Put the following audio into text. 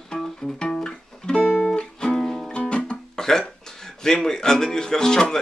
Okay, and then you're going to strum.